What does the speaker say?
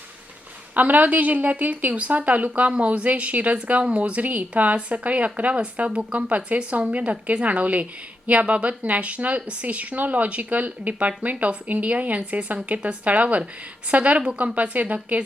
अमरावती जिल्ह्यातील तिवसा तालुका मौजे शिरजगाव मोझरी इथं आज सकाळी 11 वाजता भूकंपाचे सौम्य धक्के जाणवले. याबाबत National Seismological Department of India यांचे संकेतस्थळावर सदर भूकंपाचे धक्के.